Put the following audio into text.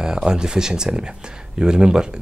Iron deficiency anemia. You remember.